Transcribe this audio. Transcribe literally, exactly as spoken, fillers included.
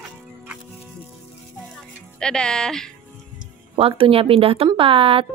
Dadah. Waktunya pindah tempat.